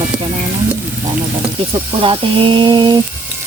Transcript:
Tisok ko dati.